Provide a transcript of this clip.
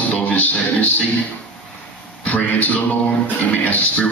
Those who sat in your seat, praying to the Lord. Amen. As the Spirit.